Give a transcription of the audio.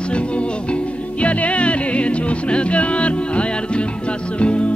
የሌሊቱስ ነገር አያልቅም ታስቦ።